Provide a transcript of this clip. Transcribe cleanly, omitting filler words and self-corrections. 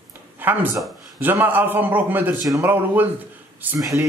حمزة جمال الفا مبروك ما درتي المرأة والولد، اسمح لي.